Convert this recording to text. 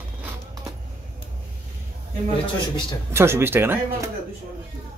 620 টাকা। 620 টাকা না?